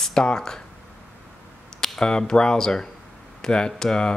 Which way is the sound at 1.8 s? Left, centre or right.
Centre.